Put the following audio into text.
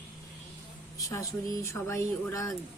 শাশুড়ি সবাই ওরা।